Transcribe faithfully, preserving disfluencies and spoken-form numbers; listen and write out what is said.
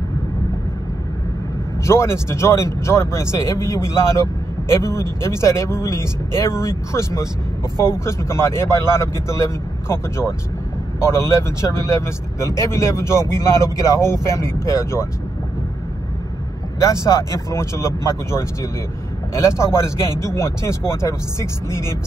Jordans, the Jordan, Jordan brand said, every year we line up, every every Saturday, every release, every Christmas, before Christmas come out, everybody line up, get the eleven Concord Jordans. Or the eleven Cherry elevens, the every eleven Jordan, we line up, we get our whole family pair of Jordans. That's how influential Michael Jordan still is. And let's talk about this game. Duke won ten scoring titles, six leading.